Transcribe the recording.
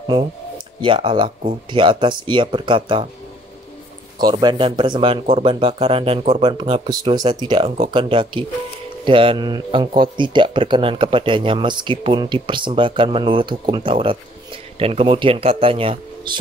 Ya Allahku. Di atas ia berkata, korban dan persembahan korban bakaran dan korban penghapus dosa tidak engkau kehendaki, dan engkau tidak berkenan kepadanya meskipun dipersembahkan menurut hukum Taurat. Dan kemudian katanya,